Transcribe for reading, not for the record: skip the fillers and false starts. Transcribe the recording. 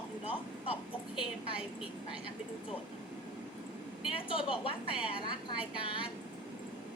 อยู่เนาะตอบโอเคไปปิดไปอ่ะไปดูโจทย์ เนี่ยโจทย์บอกว่าแต่ละรายการ